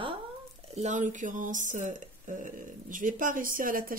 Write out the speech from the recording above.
Là, en l'occurrence, je vais pas réussir à l'attacher.